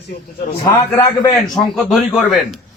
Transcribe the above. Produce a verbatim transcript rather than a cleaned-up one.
শাঁখ রাখবেন, শঙ্খধ্বনি করবেন।